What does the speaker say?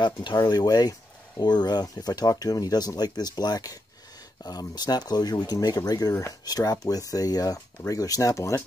Entirely away, or if I talk to him and he doesn't like this black snap closure, we can make a regular strap with a regular snap on it.